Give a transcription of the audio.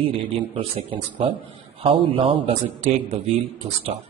Radian per second square. How long does it take the wheel to stop?